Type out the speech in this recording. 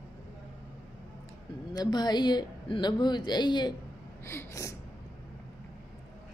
न भाई है न भौजाई है।